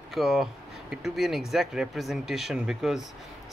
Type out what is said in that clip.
It to be an exact representation, because